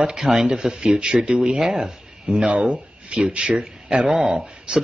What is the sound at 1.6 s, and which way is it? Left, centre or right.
Speech, centre.